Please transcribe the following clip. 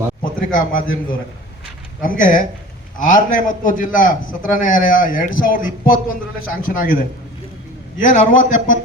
ಪತ್ರಿಕಾ ಮಾಧ್ಯಮದವರೇ, ನಮಗೆ 6ನೇ ಮತ್ತು ಜಿಲ್ಲಾ ಸತ್ರ ನ್ಯಾಯಾಲಯ 2021ರಲ್ಲಿ ಶಾಂಕ್ಷನ್ ಆಗಿದೆ. ಏನು 60-70.